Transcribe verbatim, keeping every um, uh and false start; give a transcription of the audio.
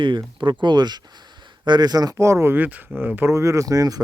Проколиш Ерісенг Парво від е, парвовірусної інфекції.